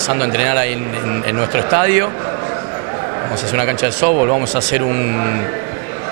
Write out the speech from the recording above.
Empezando a entrenar ahí en nuestro estadio. Vamos a hacer una cancha de softball, vamos a hacer un